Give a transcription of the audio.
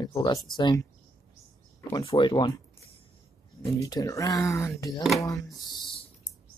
Cool, that's the same. 0.481. And then we turn it around, do the other ones.